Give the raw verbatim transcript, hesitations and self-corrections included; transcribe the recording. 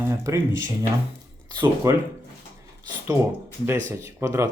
Приміщення. Цоколь сто десять квадратних.